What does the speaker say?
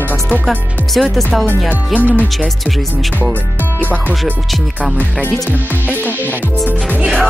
Востока – все это стало неотъемлемой частью жизни школы. И, похоже, ученикам и их родителям это нравится.